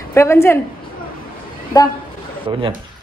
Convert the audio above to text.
Prabhanjan the. Prabhanjan.